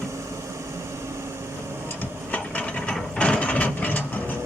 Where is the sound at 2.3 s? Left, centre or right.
Centre.